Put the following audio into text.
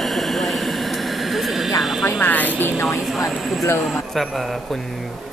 คุมด้วย ทุกสิ่งทุกอย่างแล้วค่อยมา denoise มันคือเบลอมัน สำหรับคุณ